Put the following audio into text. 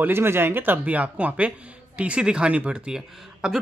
College में जाएंगे तब भी आपको वहाँ पे टीसी दिखानी पड़ती है। अब जो